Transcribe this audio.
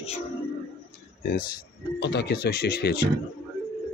Więc o takie coś się świeci.